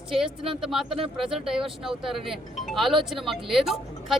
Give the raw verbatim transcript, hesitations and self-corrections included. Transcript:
చేస్తున్నంత మాత్రమే ప్రజలు డైవర్షన్ అవుతారనే ఆలోచన మాకు లేదు.